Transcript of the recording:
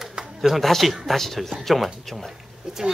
죄송합니다. 다시 쳐주세요. 이쪽만, 이쪽만. 이쪽.